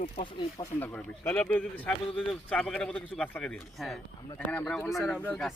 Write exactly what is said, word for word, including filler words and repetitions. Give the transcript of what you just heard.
পছ- এই পছন্দ করে বেশি। তাহলে আপনি যদি চা চা বাগানের মধ্যে কিছু গাছ লাগিয়ে দিন। হ্যাঁ, এখানে আমরা অন্যান্য কিছু গাছ।